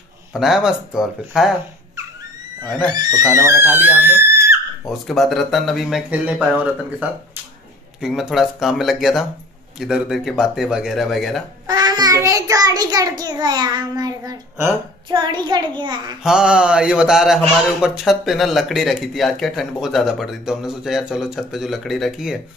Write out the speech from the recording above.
बनाया मस्त और फिर खाया, है ना। तो खाना वाना खा लिया हमने। और उसके बाद रतन, अभी मैं खेल नहीं पाया हूँ रतन के साथ क्योंकि मैं थोड़ा काम में लग गया था, इधर उधर के बातें वगैरह वगैरह। हमारे चोरी करके गया हमारे घर। हाँ? चोरी करके गया। हाँ, ये बता रहा है हमारे ऊपर छत पे ना लकड़ी रखी थी। आज क्या ठंड बहुत ज्यादा पड़ रही थी, तो हमने सोचा यार चलो छत पे जो लकड़ी रखी है।